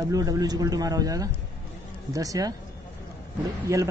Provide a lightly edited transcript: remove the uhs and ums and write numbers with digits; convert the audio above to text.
W equal to हमारा हो जाएगा 10,000 एल।